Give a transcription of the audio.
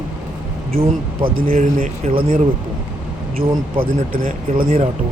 June 17-ന് ഇളനീർ വെപ്പും June 18-ന് ഇളനീരാട്ടവും.